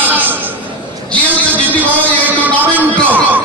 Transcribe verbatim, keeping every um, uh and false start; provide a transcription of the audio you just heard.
ଯିଏ ସେ ଜିତିବ ଏଇ ଟୁର୍ଣ୍ଣାମେଣ୍ଟର।